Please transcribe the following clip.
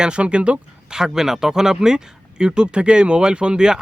Tension কিন্তু থাকবে না। তখন আপনি ইউটিউব থেকে এই মোবাইল ফোন দিয়ে।